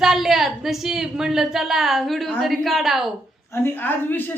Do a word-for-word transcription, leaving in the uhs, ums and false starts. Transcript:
चालल्यात नशीब म्हणलं चला व्हिडिओ तरी आणि- काढाव. आणि आज विशेष.